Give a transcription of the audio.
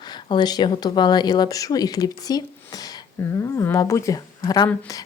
Але ж я готувала і лапшу, і хлібці. Ну, мабуть, грам.